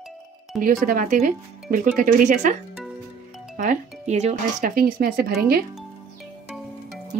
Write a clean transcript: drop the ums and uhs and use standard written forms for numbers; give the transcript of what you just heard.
उंगलियों से दबाते हुए बिल्कुल कटोरी जैसा। और ये जो है स्टफिंग इसमें ऐसे भरेंगे।